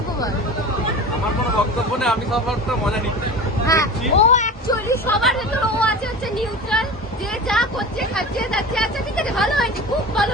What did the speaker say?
আমার কোনো বক্তব্য নেই, আমি সবারটা মজা নিচ্ছি। হ্যাঁ, ও অ্যাকচুয়ালি সবার ভেতর ও আছে হচ্ছে নিউট্রাল, যে যা করছে খাচ্ছে যাচ্ছে, আচ্ছা ঠিক আছে, ভালো হয়েছে, খুব ভালো।